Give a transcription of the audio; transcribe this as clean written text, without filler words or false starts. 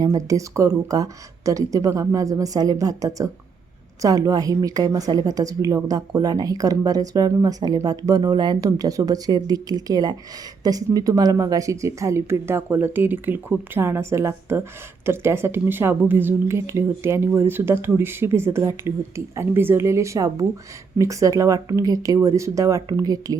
मध्येच करू का? तर इथे बघा, माझं मसाले भाताचं चालू आहे. मी काही मसाले भाताचा व्लॉग दाखवला नाही, कारण बऱ्याच वेळा मी मसाले भात बनवला आहे आणि तुमच्यासोबत शेअर देखील केला आहे. तसेच मी तुम्हाला मगाशी जे थालीपीठ दाखवलं ते देखील खूप छान असं लागतं. तर त्यासाठी मी शाबू भिजवून घेतले होते आणि वरीसुद्धा थोडीशी भिजत घातली होती आणि भिजवलेले शाबू मिक्सरला वाटून घेतले, वरीसुद्धा वाटून घेतली.